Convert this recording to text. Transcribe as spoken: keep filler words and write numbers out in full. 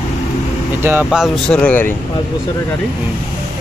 এটা পাঁচ বছরের গাড়ি। পাঁচ বছরের গাড়ি। হুম।